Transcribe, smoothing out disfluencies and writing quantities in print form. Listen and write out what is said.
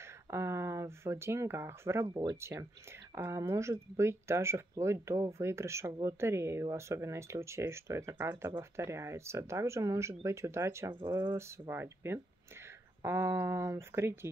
В деньгах, в работе, может быть, даже вплоть до выигрыша в лотерею, особенно если учесть, что эта карта повторяется. Также может быть удача в свадьбе, в кредите.